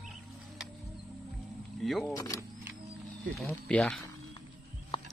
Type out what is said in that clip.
Yun. Opya.